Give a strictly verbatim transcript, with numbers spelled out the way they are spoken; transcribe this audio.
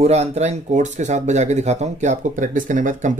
पूरा अंतरा इन कोड्स के साथ बजा के दिखाता हूँ कि आपको प्रैक्टिस करने के बाद।